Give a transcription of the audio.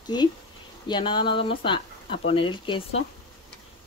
Aquí ya nada más vamos a poner el queso.